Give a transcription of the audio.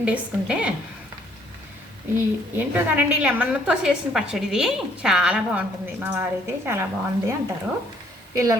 వేసుకుంటే ఈ ఏంటో కానండి, లెమన్తో చేసిన పచ్చడి ఇది చాలా బాగుంటుంది. మా వారైతే చాలా బాగుంది అంటారు, పిల్లలు.